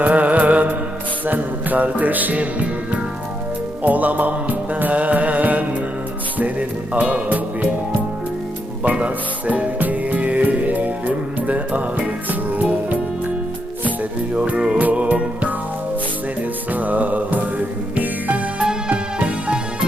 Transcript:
Sen kardeşim, olamam ben senin abin. Bana sevgilim de artık, seviyorum seni zalim.